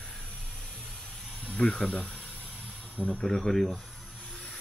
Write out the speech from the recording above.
Виходу. Воно перегоріло.